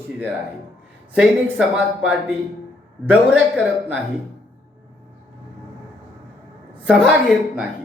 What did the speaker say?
Procedure आहे. सैनिक समाज पार्टी दौरे करत नाही, सभा घेत नाही.